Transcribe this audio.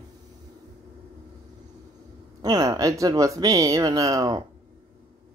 You know, it did with me, even though.